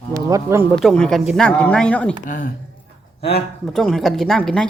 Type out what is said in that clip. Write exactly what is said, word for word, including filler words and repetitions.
บ่วัดบ่บ่จงให้กันกินน้ำกินในเนาะนี่ อ่า ฮะ บ่จงให้กันกินน้ำกินใน.